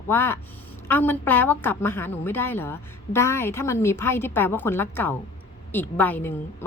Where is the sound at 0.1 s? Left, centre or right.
Centre.